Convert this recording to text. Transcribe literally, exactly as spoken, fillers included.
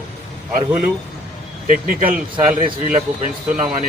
అర్హులు. Technical salaries వీళ్లకు పెంచుతున్నామని.